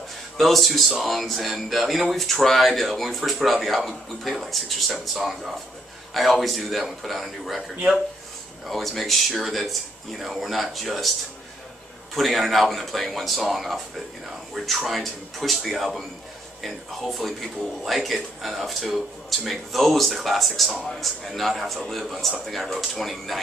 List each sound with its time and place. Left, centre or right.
0.4 s speech: centre
8.6 s speech: centre